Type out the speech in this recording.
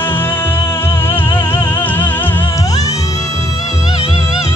(no speech)